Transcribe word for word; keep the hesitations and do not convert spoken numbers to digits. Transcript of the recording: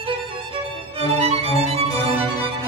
(no speech)